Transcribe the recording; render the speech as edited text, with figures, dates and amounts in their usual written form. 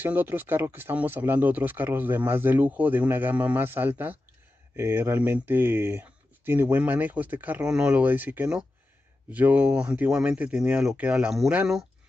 De otros carros que estamos hablando, otros carros de más de lujo, de una gama más alta, realmente tiene buen manejo este carro, no lo voy a decir que no. Yo antiguamente tenía lo que era la Murano.